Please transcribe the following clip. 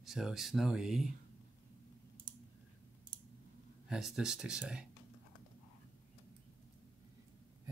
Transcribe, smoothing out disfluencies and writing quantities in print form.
So Snowy has this to say.